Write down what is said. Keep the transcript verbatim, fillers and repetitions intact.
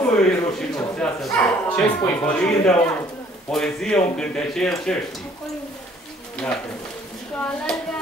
Nu e rușinos, ia să văd. Ce spui? O colindă, o poezie, un cântecel, ce știi? Ia să văd. Școală.